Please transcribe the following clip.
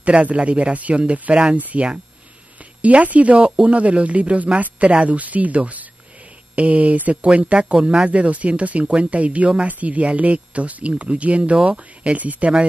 Tras la liberación de Francia, y ha sido uno de los libros más traducidos. Se cuenta con más de 250 idiomas y dialectos, incluyendo el sistema de